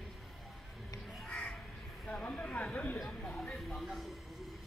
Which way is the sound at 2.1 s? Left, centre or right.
Left.